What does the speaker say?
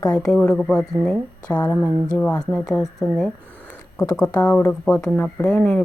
అయితే ఉడికిపోతుంది. చాలా మంచి వాసన అయితే వస్తుంది. కొత్త కొత్త ఉడికిపోతున్నప్పుడే నేను.